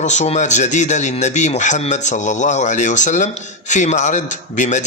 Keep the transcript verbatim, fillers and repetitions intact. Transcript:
رسومات جديدة للنبي محمد صلى الله عليه وسلم في معرض بمدينة.